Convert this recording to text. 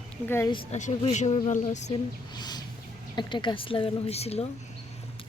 Guys, আশা করি সবাই ভালো আছেন। একটা গাছ লাগানো হয়েছিল।